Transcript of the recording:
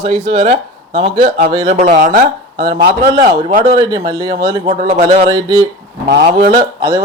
Size വരെ നമുക്ക് available ആണ്. അതിന് മാത്രമല്ല ഒരുപാട് വെറൈറ്റി മല്ലിക മുതൽ ഇങ്ങോട്ടുള്ള പല വെറൈറ്റി മാവുകൾ, അതേപോലെ.